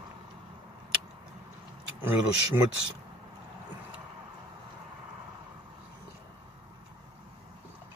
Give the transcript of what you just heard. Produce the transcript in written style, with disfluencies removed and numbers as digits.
A little schmutz.